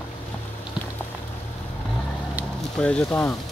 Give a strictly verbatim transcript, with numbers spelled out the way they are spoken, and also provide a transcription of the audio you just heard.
I pojedzie tam.